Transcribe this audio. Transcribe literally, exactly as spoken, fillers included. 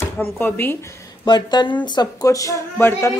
हमको अभी बर्तन सब कुछ बर्तन।